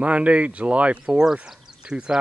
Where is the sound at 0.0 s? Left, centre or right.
Right.